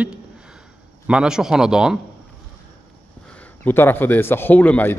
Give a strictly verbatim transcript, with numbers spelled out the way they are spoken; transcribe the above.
Mana shu xonadon. Bu tarafida esa hovli maydoni.